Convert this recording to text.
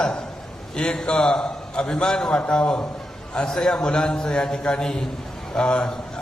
एक अभिमान वाटावं असं या मुलांचं या ठिकाणी.